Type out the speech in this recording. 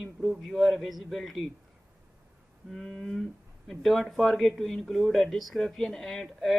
Improve your visibility. Don't forget to include a description and